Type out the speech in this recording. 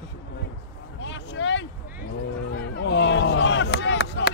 Oh.